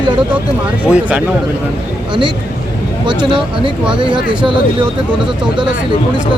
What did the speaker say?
लढत आहोत ते महाराष्ट्र अनेक वचनं, अनेक वादे ह्या देशाला दिले होते. 2014ला असेल, 19ला.